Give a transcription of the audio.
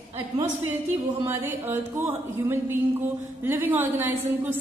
Atmosphere की, वो हमारे अर्थ को, ह्यूमन बीइंग को, लिविंग ऑर्गेनिज्म को।